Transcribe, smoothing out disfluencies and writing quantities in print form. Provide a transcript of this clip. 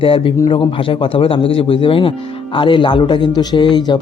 আর বিভিন্ন রকম ভাষায় কথা বলে, তো আমি তো কিছু বুঝতে পারি না। আর এই লালুটা কিন্তু সেই।